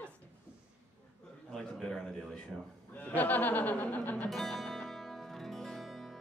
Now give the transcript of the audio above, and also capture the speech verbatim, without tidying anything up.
I liked him better on The Daily Show.